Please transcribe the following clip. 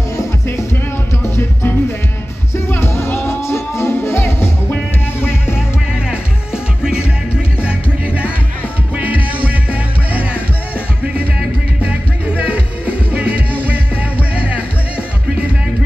I said, girl, don't you do that. Say what? Hey, where that, where that, where that? I bring it back, bring it back, bring it back. Where that, where that, where that? I bring it back, bring it back, bring it back. Where that, where that, where that? I bring it back.